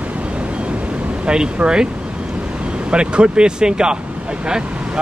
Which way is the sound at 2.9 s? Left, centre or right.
Right.